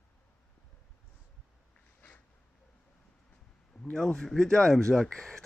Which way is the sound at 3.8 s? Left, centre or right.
Centre.